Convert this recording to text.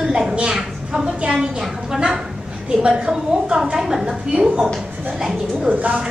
Là nhà không có cha như nhà không có nóc, thì mình không muốn con cái mình nó thiếu hụt với lại những người con.